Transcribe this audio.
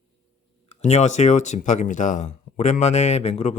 안녕하세요, 진팍입니다. 오랜만에 맹그로브.